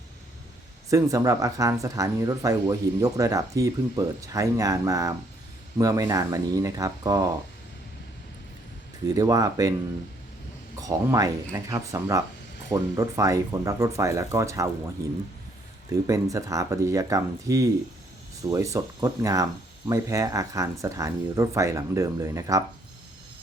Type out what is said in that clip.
ซึ่งสำหรับอาคารสถานีรถไฟหัวหินยกระดับที่เพิ่งเปิดใช้งานมา เมื่อไม่นานมานี้นะครับ ก็ ถือได้ว่าเป็น ของใหม่นะครับสำหรับคนรถไฟคนรักรถไฟและก็ชาวหัวหิน ถือเป็นสถาปัตยกรรมที่สวยสดงดงาม ไม่แพ้อาคารสถานีรถไฟหลังเดิมเลยนะครับ